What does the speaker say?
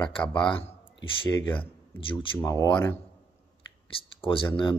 Acabar e chega de última hora, coordenando.